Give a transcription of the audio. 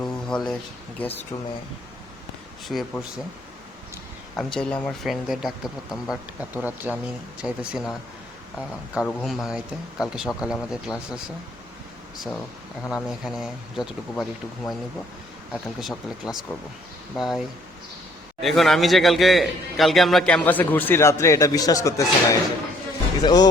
হলের গেস্ট রুমে শুয়ে পড়ছি। আমি চাইলে আমার ফ্রেন্ডদের ডাকতে পারতাম, বাট এত রাত্রে আমি চাইতেছি না কারো ঘুম ভাঙাইতে। কালকে সকালে আমাদের ক্লাস আছে। সো এখন আমি এখানে যতটুকু পারি একটু ঘুমাই নিব, আর কালকে সকালে ক্লাস করব। বাই। দেখুন, আমি যে কালকে কালকে আমরা ক্যাম্পাসে ঘুরছি রাত্রে, এটা বিশ্বাস করতেছে না এসে। ঠিক আছে, ও।